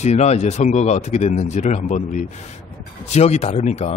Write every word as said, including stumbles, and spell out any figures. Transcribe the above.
이제 선거가 어떻게 됐는지를 한번 우리 지역이 다르니까.